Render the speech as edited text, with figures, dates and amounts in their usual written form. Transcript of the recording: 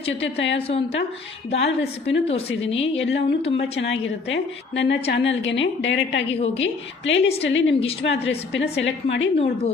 ಜೊತೆ ತಯಾರಿಸುವಂಥ ದಾಲ್ ರೆಸಿಪಿನೂ ತೋರಿಸಿದ್ದೀನಿ. ಎಲ್ಲವನ್ನೂ ತುಂಬ ಚೆನ್ನಾಗಿರುತ್ತೆ. ನನ್ನ ಚಾನಲ್ಗೆ ಡೈರೆಕ್ಟಾಗಿ ಹೋಗಿ ಪ್ಲೇಲಿಸ್ಟಲ್ಲಿ ನಿಮ್ಗೆ ಇಷ್ಟವಾದ ರೆಸಿಪಿನ ಸೆಲೆಕ್ಟ್ ಮಾಡಿ ನೋಡ್ಬೋದು.